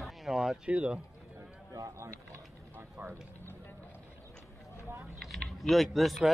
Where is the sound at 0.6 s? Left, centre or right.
Centre.